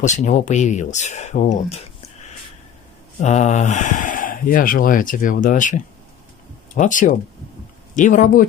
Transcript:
После него появилось. Вот. Я желаю тебе удачи во всем. И в работе.